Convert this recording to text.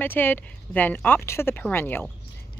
Limited, then opt for the perennial.